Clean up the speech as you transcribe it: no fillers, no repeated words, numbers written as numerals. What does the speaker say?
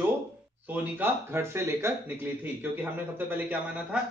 जो सोनिका घर से लेकर निकली थी, क्योंकि हमने सबसे पहले क्या माना था?